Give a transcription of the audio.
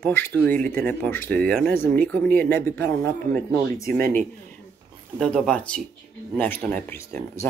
Poštuju ili te ne poštuju. Ja ne znam, nikom ne bi palo na pamet na ulici meni da dobaci nešto nepristojno.